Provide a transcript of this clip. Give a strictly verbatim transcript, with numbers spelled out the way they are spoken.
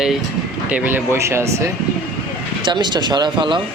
এই টেবিলে বসে আছে। চামিচটা সরা ফেলাও।